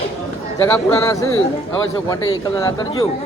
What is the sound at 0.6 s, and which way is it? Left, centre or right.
Speech, centre.